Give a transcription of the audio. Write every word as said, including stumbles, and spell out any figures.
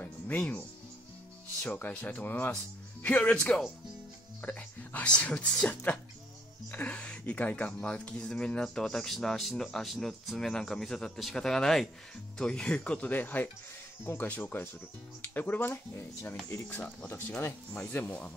のメインを紹介したいと思います。 Here, let's go! あれ、足が映っちゃった。いかんいかん、巻き爪になった私の足の、足の爪なんか見せたって仕方がない。ということで、はい、今回紹介する。えこれはね、えー、ちなみにエリクサー、私がね、まあ、以前もあの